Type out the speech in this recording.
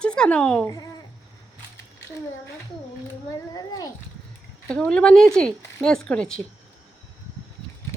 কেন? তুমি আমাকে উল্লু বানালে। তোকে উল্লু বানিয়েছি, বেশ করেছি।